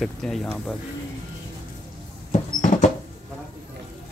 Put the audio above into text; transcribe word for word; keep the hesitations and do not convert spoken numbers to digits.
सकते हैं यहाँ पर।